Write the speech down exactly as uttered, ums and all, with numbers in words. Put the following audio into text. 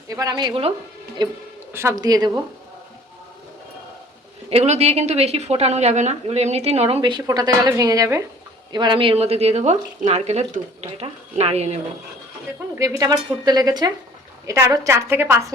এবার আমি এগুলো সব দিয়ে দেব। এগুলো দিয়ে কিন্তু বেশি ফোটানো যাবে না, এগুলো এমনিতেই নরম, বেশি ফোটাতে গেলে ভেঙে যাবে। এবার আমি এর মধ্যে দিয়ে দেবো নারকেলের দুধটা, এটা নাড়িয়ে নেব। দেখুন গ্রেভিটা আমার ফুটতে লেগেছে। এটা আরও চার থেকে পাঁচ।